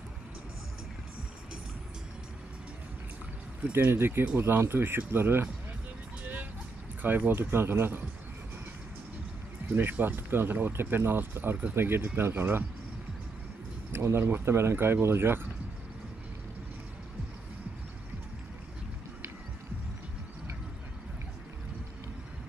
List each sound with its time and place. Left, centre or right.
3.7 s speech: right
7.0 s speech: right
9.7 s speech: right
13.9 s speech: right